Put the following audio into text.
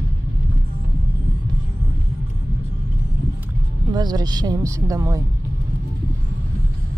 Возвращаемся домой.